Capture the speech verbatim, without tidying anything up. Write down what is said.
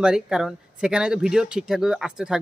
পারি, কারণ সেখানে হয়তো ভিডিও ঠিকঠাকভাবে আসতে থাকবে।